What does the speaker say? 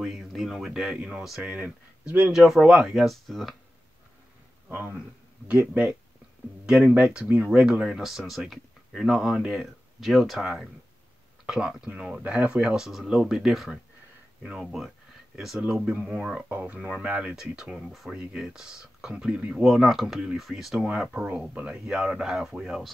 He's dealing with that, you know what I'm saying? And he's been in jail for a while. He got to getting back to being regular in a sense. Like, you're not on that jail time clock, you know. The halfway house is a little bit different, you know, but it's a little bit more of normality to him before he gets completely, well, not completely free. He still won't have parole, but like he out of the halfway house.